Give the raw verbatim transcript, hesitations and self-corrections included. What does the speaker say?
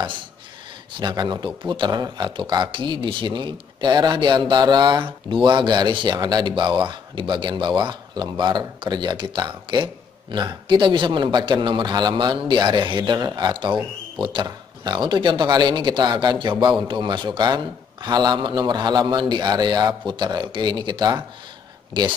Sedangkan untuk footer atau kaki di sini daerah di antara dua garis yang ada di bawah, di bagian bawah lembar kerja kita. Oke. Nah, kita bisa menempatkan nomor halaman di area header atau footer. Nah, untuk contoh kali ini kita akan coba untuk memasukkan halaman nomor halaman di area footer. Oke, ini kita geser.